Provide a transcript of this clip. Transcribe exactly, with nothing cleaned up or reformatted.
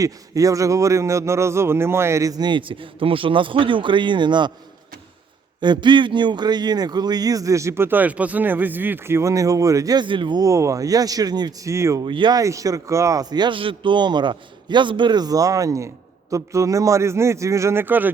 І я вже говорив неодноразово, немає різниці. Тому що на сході України, на е, півдні України, коли їздиш і питаєш: "Пацани, ви звідки?" І вони говорять: "Я зі Львова, я з Чернівців, я із Черкас, я з Житомира, я з Березані". Тобто нема різниці, він же не каже,